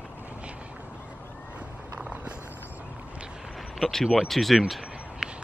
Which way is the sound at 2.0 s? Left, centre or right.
Right.